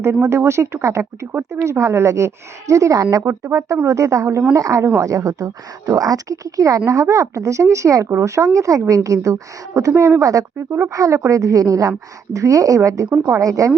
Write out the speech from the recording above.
রোদের মধ্যে বসে একটু কাটাকুটি করতে বেশ ভালো লাগে। যদি রান্না করতে পারতাম রোদে তাহলে মনে হয় আরও মজা হতো। তো আজকে কী কী রান্না হবে আপনাদের সঙ্গে শেয়ার করবো, সঙ্গে থাকবেন কিন্তু। প্রথমে আমি বাঁধাকপিগুলো ভালো করে ধুয়ে নিলাম। ধুয়ে এবার দেখুন কড়াইতে আমি